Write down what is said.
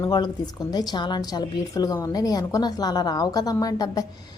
వాళ్ళకి తీసుకుంది. చాలా అంటే చాలా బ్యూటిఫుల్గా ఉన్నాయి. నేను అనుకున్నా అసలు అలా రావు కదమ్మా అంటే అబ్బాయి.